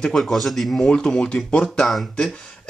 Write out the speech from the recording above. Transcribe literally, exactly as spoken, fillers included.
Qualcosa di molto molto importante.